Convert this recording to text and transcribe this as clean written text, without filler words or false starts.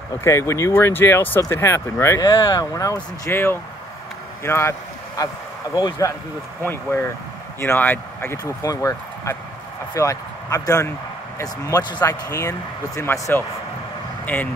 Okay, when you were in jail, something happened, right? Yeah, when I was in jail, you know, I've always gotten to this point where, you know, I get to a point where I feel like I've done as much as I can within myself. And